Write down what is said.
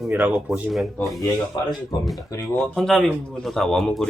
이라고 보시면 더 이해가 빠르실 겁니다. 그리고 손잡이 부분도 다 웜.